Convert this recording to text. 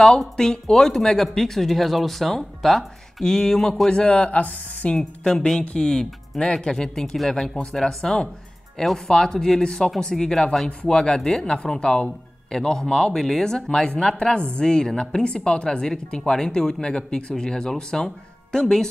Tem 8 megapixels de resolução, tá? E uma coisa assim também que, né, que a gente tem que levar em consideração é o fato de ele só conseguir gravar em Full HD, na frontal é normal, beleza, mas na traseira, na principal traseira, que tem 48 megapixels de resolução, também